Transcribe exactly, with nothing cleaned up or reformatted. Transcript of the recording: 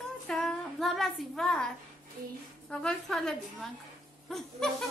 და ლამაზი ვარ? კი. როგორი თვალები მაქვს?